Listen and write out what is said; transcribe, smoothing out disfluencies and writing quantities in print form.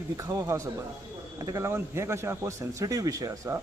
दिखावो आहा सबंद आनी ताका लागून हें कशें आहा, हो सेन्सिटीव विशय आसा.